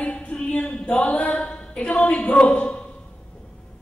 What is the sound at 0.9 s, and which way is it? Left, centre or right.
Speech, left.